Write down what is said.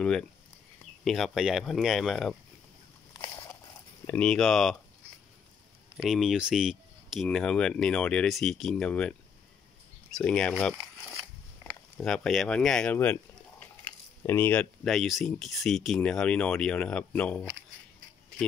เพื่อน นี่ครับขยายพันธุ์ง่ายมากครับ อันนี้ มีอยู่4กิ่งนะครับเพื่อนในหน่อเดียวได้4กิ่งครับเพื่อน สวยงามครับ นะครับขยายพันธุ์ง่ายครับเพื่อน อันนี้ก็ได้อยู่4กิ่งนะครับนี่หน่อเดียวนะครับหน่อ ที่